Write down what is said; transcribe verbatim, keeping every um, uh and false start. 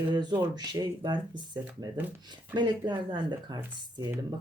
Zor bir şey ben hissetmedim. Meleklerden de kart isteyelim.